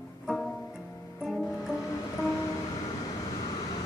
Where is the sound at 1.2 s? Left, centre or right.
Centre.